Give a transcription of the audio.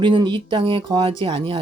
우리는 이 땅에 거하지 아니하리라.